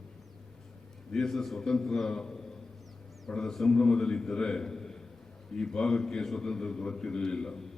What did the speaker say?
ದೇಶ ಸ್ವತಂತ್ರ ಪಡೆದ ಸಂಭ್ರಮದಲ್ಲಿದ್ದರೆ ಈ ಭಾಗಕ್ಕೆ ಸ್ವತಂತ್ರ ದೊರೆತಿರಲಿಲ್ಲ.